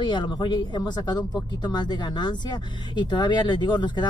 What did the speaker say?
Y a lo mejor ya hemos sacado un poquito más de ganancia y todavía les digo, nos queda.